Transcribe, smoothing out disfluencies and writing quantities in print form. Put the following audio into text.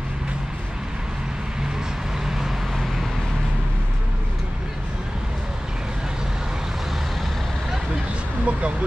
20분밖에 안.